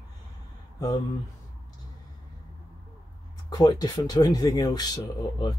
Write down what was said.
Quite different to anything else I've